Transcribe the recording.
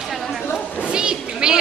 Siit meie.